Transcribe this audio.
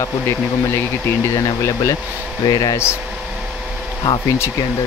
आपको देखने को मिलेगी कि 3 डिज़ाइन अवेलेबल है, where as half inch के अंदर।